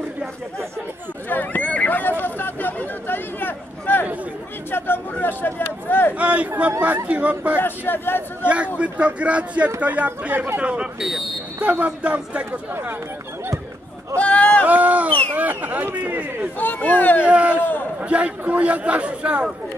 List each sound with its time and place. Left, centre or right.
1.3 s speech: left
1.7 s a sound: left
4.6 s speech: left
6.1 s a man's voice: right
7.5 s speech: left
8.7 s a man's voice: right
11.0 s speech: centre
11.6 s a man's voice: right
14.1 s a sound: left
14.7 s a sound: right
15.3 s a man's voice: right
16.5 s speech: left
17.2 s a man's voice: right